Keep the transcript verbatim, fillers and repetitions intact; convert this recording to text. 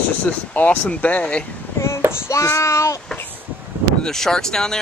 It's just this awesome bay. And sharks. Just, there's sharks down there.